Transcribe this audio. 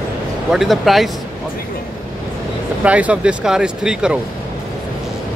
What is the price? The price of this car is 3 crore.